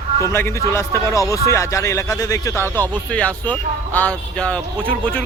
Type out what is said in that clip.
তোমরা কিন্তু চলে আসতে পারো অবশ্যই। আর যারা এলাকাতে দেখছো তারা তো অবশ্যই আসছো। আর যা প্রচুর প্রচুর।